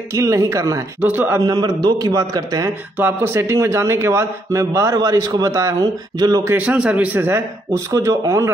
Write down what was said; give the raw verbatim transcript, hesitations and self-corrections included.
किल नहीं करना है। दोस्तों अब नंबर दो की बात करते हैं। तो आपको सेटिंग में जाने के बाद मैं बार बार इसको बताया हूँ, जो लोकेशन सर्विसेज है उसको जो ऑन।